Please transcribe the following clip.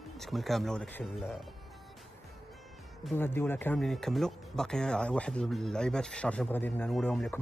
تكمل كاملة وداكشي البلانات ديالها كاملين يكملوا. باقي واحد اللعيبات في الشارجم غادي نوريهم لكم.